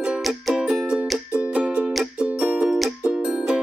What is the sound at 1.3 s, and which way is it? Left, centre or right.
Music, centre.